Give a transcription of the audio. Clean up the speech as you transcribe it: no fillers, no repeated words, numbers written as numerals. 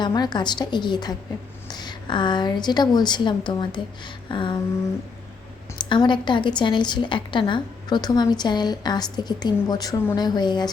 আমার কাজটা এগিয়ে থাকবে। আর যেটা বলছিলাম তোমাদের, আমার একটা আগে চ্যানেল ছিল, একটা না, প্রথম আমি চ্যানেল আজ থেকে 3 বছর মনে হয় হয়ে গেছে।